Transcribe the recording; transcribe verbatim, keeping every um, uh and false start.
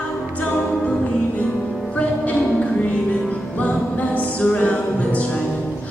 I don't believe in fretting, grieving, why mess around with strife?